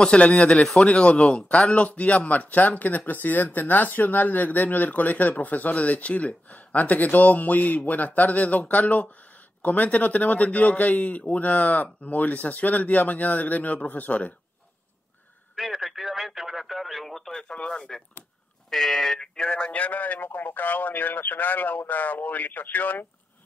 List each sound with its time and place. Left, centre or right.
0.0 s speech: centre
15.5 s a sound: centre
18.7 s speech: centre; by 23.0 s left